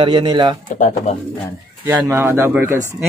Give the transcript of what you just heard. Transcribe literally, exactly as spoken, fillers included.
Area nila. Ito pa, ito ba? Yan. Yan mga kadabarkads.